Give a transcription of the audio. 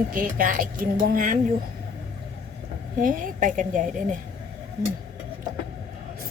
เกะกะกินบ่งามอยู่ เฮ้ไปกันใหญ่ได้เนี่ย